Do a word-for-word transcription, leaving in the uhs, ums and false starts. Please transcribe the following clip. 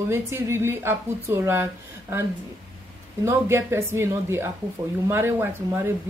Wetin really happen to am, and e no get person wey no dey happen for you. Marry white, you marry black.